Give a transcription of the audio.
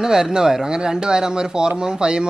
വരുന്ന വയറും, അങ്ങനെ രണ്ട് വയർ നമ്മൾ ഒരു 4 mm 5 mm.